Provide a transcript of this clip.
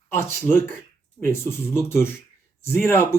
Açlık ve susuzluktur. Zira bu